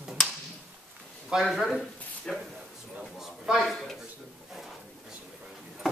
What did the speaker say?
Fighters ready? Yep. Fight!